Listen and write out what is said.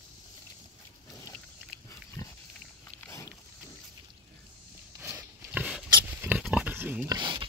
See.